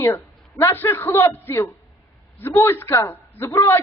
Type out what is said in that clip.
Наших хлопців з Буська, з Бродів.